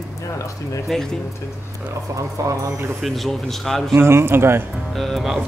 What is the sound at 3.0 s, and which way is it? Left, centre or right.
Speech, centre.